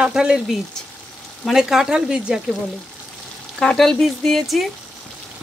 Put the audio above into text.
কাঁঠালের বীজ, মানে কাঁঠাল বীজ যাকে বলে, কাঁঠাল বীজ দিয়েছি।